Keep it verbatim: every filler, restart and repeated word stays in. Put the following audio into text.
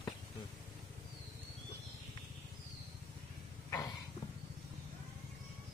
Ừ.